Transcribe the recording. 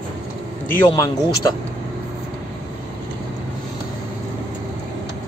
Dio mangusta.